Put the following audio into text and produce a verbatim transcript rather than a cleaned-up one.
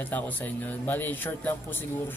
Ko sa inyo. Bali, short lang po siguro.